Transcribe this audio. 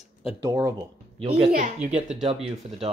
Adorable. You'll get you get the W for the dog.